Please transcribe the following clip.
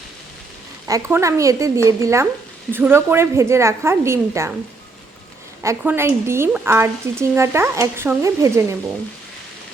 এখন আমি এতে দিয়ে দিলাম ঝুড়ো করে ভেজে রাখা ডিমটা। এখন এই ডিম আর চিচিঙ্গাটা একসঙ্গে ভেজে নেব।